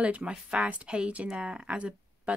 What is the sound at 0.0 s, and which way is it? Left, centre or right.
Speech, centre.